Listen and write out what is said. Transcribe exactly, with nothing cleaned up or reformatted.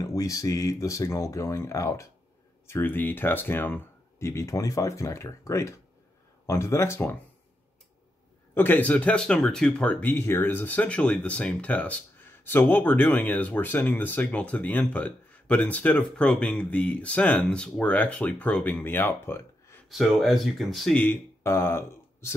We see the signal going out through the Tascam D B twenty-five connector. Great. On to the next one. Okay, so test number two, part B here, is essentially the same test. So what we're doing is we're sending the signal to the input, but instead of probing the sends, we're actually probing the output. So as you can see, uh,